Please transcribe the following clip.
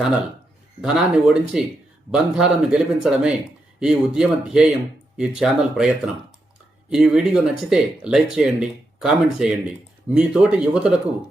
Channel. ధనాన్ని ఓడించి బంధాలను గెలిపించడమే ఈ ఉద్యమ ధ్యేయం, ఈ ఛానల్ ప్రయత్నం. ఈ వీడియో నచ్చితే లైక్ చేయండి, కామెంట్ చేయండి, మీ తోటి యువతులకు.